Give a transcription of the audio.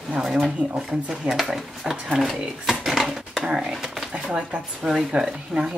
That way when he opens it, he has like a ton of eggs. All right, I feel like that's really good. Now he